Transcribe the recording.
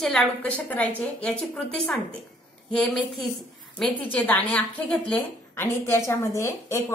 लाडू कसे करायचे याची कृती सांगते. हे मेथीचे दाणे अख्खे घेतले आणि त्याच्यामध्ये एक